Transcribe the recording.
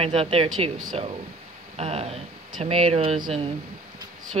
Out there too. So tomatoes and Swiss.